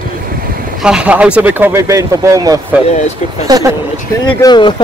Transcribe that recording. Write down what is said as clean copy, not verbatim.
How's the recovery been for Bournemouth? Yeah, it's good, thank you very much. Here you go.